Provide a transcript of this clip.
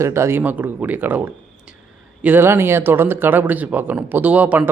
Rate அதிகமாக கொடுக்கக்கூடிய கடவுள். இதெல்லாம் நீங்கள் தொடர்ந்து கடைபிடிச்சி பார்க்கணும். பொதுவாக பண்ணுற.